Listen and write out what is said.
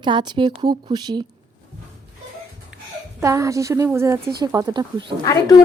কাজ পেয়ে খুব খুশি। তার হাসি শুনে বোঝা যাচ্ছে সে কতটা খুশি। আর একটু।